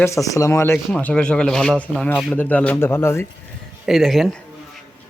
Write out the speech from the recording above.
আসসালামু আলাইকুম, আশা করি সকলে ভালো আছেন। আমি আপনাদের দয়ালের মধ্যে ভালো আছি। এই দেখেন।